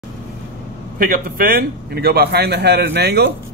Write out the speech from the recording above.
Pick up the fin, gonna go behind the head at an angle.